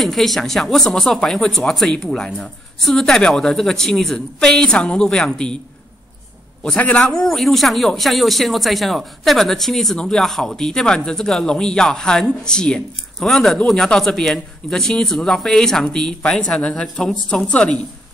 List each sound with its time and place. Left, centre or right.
0.0 s a man's voice: centre
6.8 s a man's voice: centre
7.1 s a man's voice: centre